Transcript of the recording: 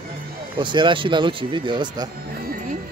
O să era și la Luci video ăsta.